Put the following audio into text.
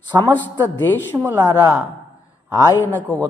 సమస్త దేశములారా ఆయనకు.